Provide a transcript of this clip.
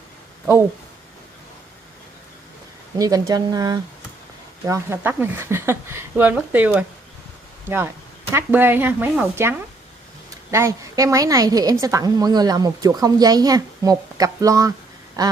U như cần trên rồi là tắt này quên mất tiêu rồi. Rồi HP ha, máy màu trắng. Đây, cái máy này thì em sẽ tặng mọi người là một chuột không dây ha, một cặp loa.